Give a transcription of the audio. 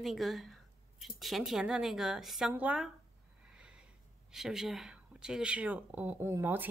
那个是甜甜的那个香瓜，是不是？这个是5毛钱。